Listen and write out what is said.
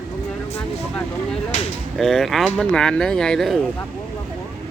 เออเอามันหมานเด้อใหญ่เด้อ ครับผมครับผม